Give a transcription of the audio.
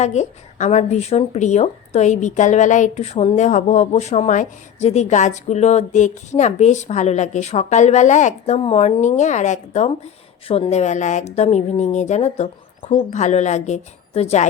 লাগে, আমার ভীষণ প্রিয়। তো এই বিকালবেলা একটু সন্ধে হব হব সময় যদি গাছগুলো দেখি না, বেশ ভালো লাগে। সকালবেলা একদম মর্নিংয়ে আর একদম সন্ধেবেলা একদম ইভিনিংয়ে, জানো তো, খুব ভালো লাগে। তো যাই।